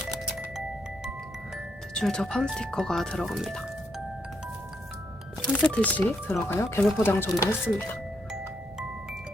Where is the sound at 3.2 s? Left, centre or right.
Centre.